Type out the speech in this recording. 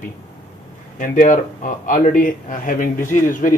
And they are already having disease is very